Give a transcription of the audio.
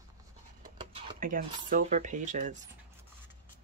Again, silver pages.